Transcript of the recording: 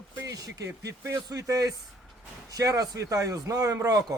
Підписчики, підписуйтесь. Ще раз вітаю з Новим роком!